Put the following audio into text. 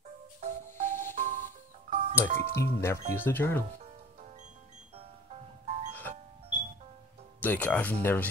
Like, you never use the journal. Like, I've never seen.